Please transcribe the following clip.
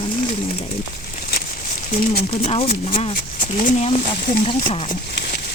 มันอยู่หม่องใด เห็นหม่องเพิ่นเอานั่นนะ ก็เลยแนมเอาพุ่มทั้งข้าง